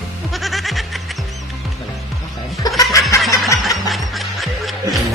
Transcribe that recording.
Wala. Okay.